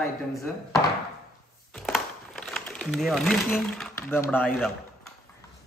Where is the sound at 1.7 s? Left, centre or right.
Centre.